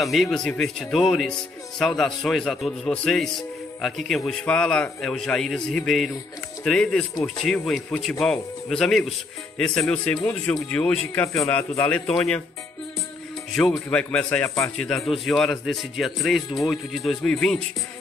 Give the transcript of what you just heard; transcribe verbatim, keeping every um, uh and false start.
Amigos investidores, saudações a todos vocês. Aqui quem vos fala é o Jaires Ribeiro, trader esportivo em futebol. Meus amigos, esse é meu segundo jogo de hoje, Campeonato da Letônia. Jogo que vai começar aí a partir das doze horas desse dia três de oito de dois mil e vinte.